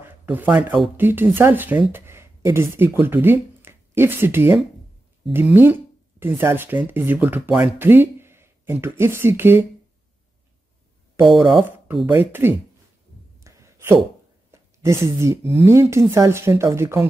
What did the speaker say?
To find out the tensile strength, it is equal to the FCTM, the mean tensile strength is equal to 0.3 into FCK power of 2 by 3. So this is the mean tensile strength of the concrete.